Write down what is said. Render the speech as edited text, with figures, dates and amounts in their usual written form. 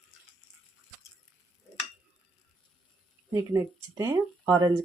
మీకు నచ్చితే ఆరెంజ్.